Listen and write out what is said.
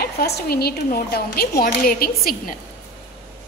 First we need to note down the modulating signal.